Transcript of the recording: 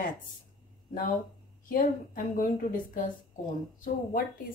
Maths. Now here I am going to discuss cone. So what is